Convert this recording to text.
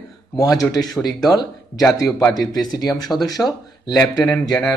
মহাজোটের শরিক দল জাতীয় পার্টির প্রেসিডিয়াম সদস্য লেফটেন্যান্ট জেনারেল।